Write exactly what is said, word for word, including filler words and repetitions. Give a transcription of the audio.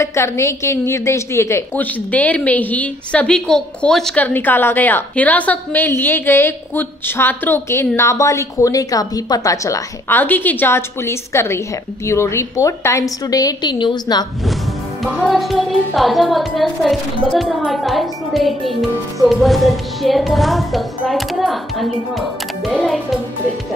करने के निर्देश दिए गए। कुछ देर में ही सभी को खोज कर निकाला गया। हिरासत में लिए गए कुछ छात्रों के नाबालिग होने का भी पता चला है। आगे की जांच पुलिस कर रही है। Bureau report, Times Today eighteen news, Nagpur. महाराष्ट्रातील ताज्या बातम्यांसाठी बघत रहा times today eighteen news. सोबतच शेअर करा, सबस्क्राईब करा आणि हां, bell icon press करा.